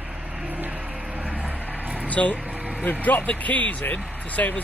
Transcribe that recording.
So we've dropped the keys in to save us